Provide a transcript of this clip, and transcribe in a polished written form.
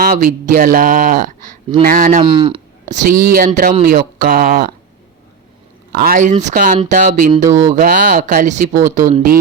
విద్యల జ్ఞానం శ్రీయంత్రం యొక్క అయస్కాంత బిందువుగా కలిసిపోతుంది.